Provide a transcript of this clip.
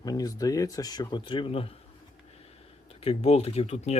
Мені здається, що потрібно, так як болтиків тут.